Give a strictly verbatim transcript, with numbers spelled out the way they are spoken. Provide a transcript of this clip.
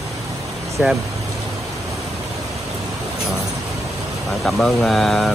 Xem. À, cảm ơn.